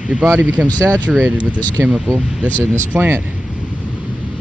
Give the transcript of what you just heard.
Your body becomes saturated with this chemical that's in this plant.